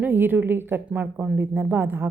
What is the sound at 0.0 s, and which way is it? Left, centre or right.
A woman's voice, right.